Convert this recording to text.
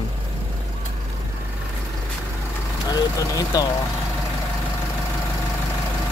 มาดูตัวนี้ต่อ